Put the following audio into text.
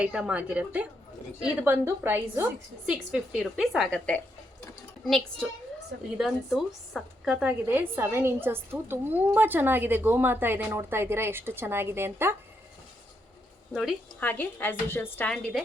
Item ಆಗಿರುತ್ತೆ. ಇದು ಬಂದು ಪ್ರೈಸು ₹650 ಆಗುತ್ತೆ. ನೆಕ್ಸ್ಟ್ ಇದಂತೂ ಸಖತ್ತಾಗಿದೆ. 7 ಇಂಚಸ್ದು ತುಂಬ ಚೆನ್ನಾಗಿದೆ. ಗೋಮಾತಾ ಇದೆ, ನೋಡ್ತಾ ಇದ್ದೀರಾ ಎಷ್ಟು ಚೆನ್ನಾಗಿದೆ ಅಂತ ನೋಡಿ. ಹಾಗೆ as usual stand ಇದೆ.